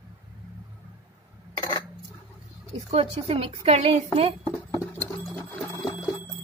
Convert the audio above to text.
इसको अच्छे से मिक्स कर लें इसमें।